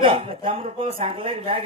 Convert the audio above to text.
తమ్ముడు సంకలేక బ్యాగ్.